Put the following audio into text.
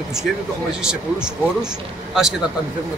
Το σχέδιο το έχουμε ζήσει σε πολλούς χώρους, άσχετα από τα νυφεύματα.